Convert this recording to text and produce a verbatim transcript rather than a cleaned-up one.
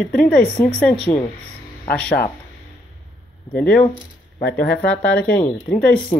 trinta e cinco centímetros a chapa. Entendeu? Vai ter um refratário aqui ainda, trinta e cinco.